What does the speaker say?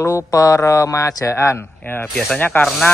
Peremajaan. Ya, biasanya karena